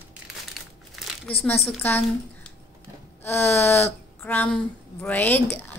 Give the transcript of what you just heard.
Terus masukkan crumb bread.